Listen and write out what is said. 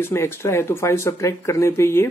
इसमें एक्स्ट्रा है, तो 5 सब्ट्रैक्ट करने पे ये।